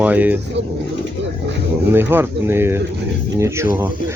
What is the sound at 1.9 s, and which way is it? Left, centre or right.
Speech, centre.